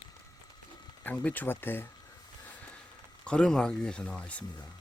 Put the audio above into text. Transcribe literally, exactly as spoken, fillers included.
양배추 밭에 거름을 하기 위해서 나와 있습니다.